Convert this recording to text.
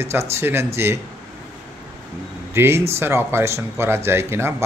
চাচ্ছিলেন যে ড্রেন ছাড়া অপারেশন করা যায় কিনা।